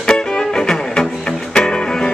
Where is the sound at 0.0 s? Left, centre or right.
Centre.